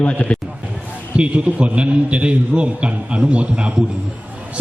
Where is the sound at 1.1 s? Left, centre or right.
Right.